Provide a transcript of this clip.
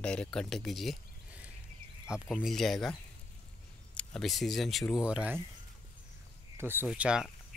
Direct contact कीजिए, आपको मिल जाएगा। अभी सीज़न शुरू हो रहा है तो सोचा।